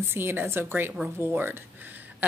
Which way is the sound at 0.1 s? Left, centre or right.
Right.